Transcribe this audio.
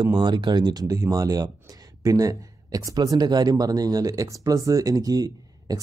മാറിക്കഴിഞ്ഞിട്ടുണ്ട് ഹിമാലയ. പിന്നെ എക്സ്പ്ലസിന്റെ കാര്യം പറഞ്ഞു കഴിഞ്ഞാൽ എക്സ്പ്ലസ് എനിക്ക്